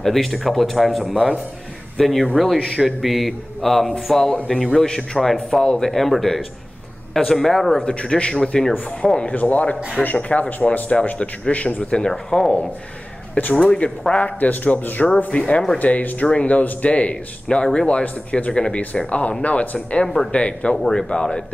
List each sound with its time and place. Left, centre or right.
0.0 s a man's voice: centre
7.8 s a man's voice: centre
9.3 s speech: left
12.0 s a man's voice: centre
13.4 s speech: left
13.8 s a man's voice: centre
14.2 s a man's voice: left
15.3 s speech: left
15.8 s a man's voice: left
18.0 s a man's voice: left
18.5 s speech: centre
20.7 s a man's voice: centre
21.1 s a man's voice: centre